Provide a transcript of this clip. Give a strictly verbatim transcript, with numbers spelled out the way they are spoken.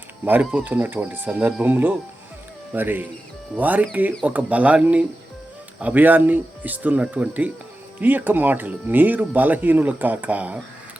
మారిపోతున్నటువంటి సందర్భంలో మరి వారికి ఒక బలాన్ని, అభయాన్ని ఇస్తున్నటువంటి ఈ యొక్క మాటలు, మీరు బలహీనులు కాక.